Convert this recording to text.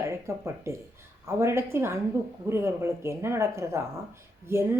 அழைக்கப்பட்டு அவரிடத்தில் அன்பு கூறுகிறவர்களுக்கு என்ன நடக்கிறதா?